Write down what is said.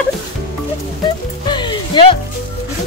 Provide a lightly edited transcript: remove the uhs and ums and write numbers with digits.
Yuk.